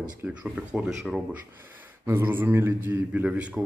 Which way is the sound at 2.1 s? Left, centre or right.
Right.